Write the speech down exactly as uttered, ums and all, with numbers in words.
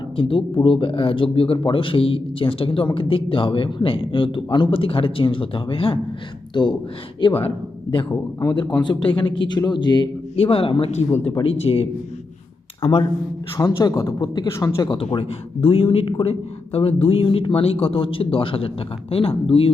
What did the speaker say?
কিন্তু পুরো যোগ বিয়োগের পরেও সেই চেঞ্জটা কিন্তু আমাকে দেখতে হবে, ওখানে তো আনুপাতিক হারে চেঞ্জ হতে হবে। হ্যাঁ, তো এবার দেখো আমাদের কনসেপ্টটা এখানে কী ছিল যে এবার আমরা কি বলতে পারি যে আমার সঞ্চয় কত, প্রত্যেকের সঞ্চয় কত করে, দুই ইউনিট করে। তারপরে দুই ইউনিট মানেই কত হচ্ছে দশ হাজার টাকা, তাই না? দুই।